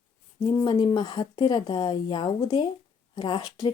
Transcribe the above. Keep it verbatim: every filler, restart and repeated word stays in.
ನಿಮ್ಮ ನಿಮ್ಮ ಹತ್ತಿರದ ಯಾವುದೇ ರಾಷ್ಟ್ರೀ.